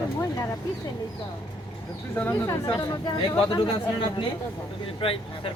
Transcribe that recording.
মহিলারা পিছে নিত। এই কতটুকু আনছিলেন আপনি? প্রায় স্যার।